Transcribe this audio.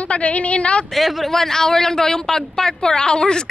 Taga in and out, every 1 hour lang daw yung pag-park, 4 hours.